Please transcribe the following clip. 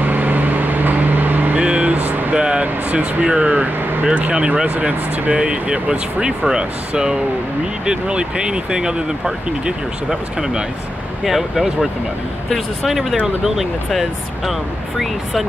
Is that since we are Bexar County residents today, it was free for us. So we didn't really pay anything other than parking to get here. So that was kind of nice. Yeah. That was worth the money. There's a sign over there on the building that says free